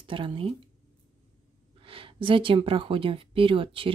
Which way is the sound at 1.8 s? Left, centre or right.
Right.